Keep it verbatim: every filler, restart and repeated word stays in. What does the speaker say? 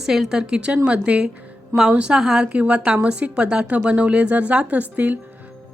असेल तर किचनमध्ये मांसाहार किंवा तामसिक पदार्थ बनवले जर जात असतील.